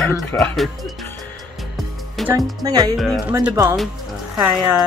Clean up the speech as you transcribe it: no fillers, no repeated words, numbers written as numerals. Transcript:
ក្រៅ អញ្ចឹងហ្នឹងហើយនេះមុនដំបូងហើយ។